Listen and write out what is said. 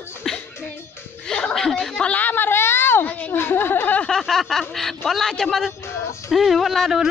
พอลล่ามาเร็ว พอลล่าจะมา พอลล่าดู